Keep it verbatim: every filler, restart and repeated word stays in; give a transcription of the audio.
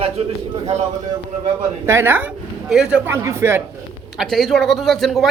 চল্লিশ কিলো খেলা হলে কোনো ব্যাপারই। তাই না? এই হচ্ছে পাঙ্কি ফ্যাট। আচ্ছা, এই জোড়া কত যাচ্ছেন গো ভাই?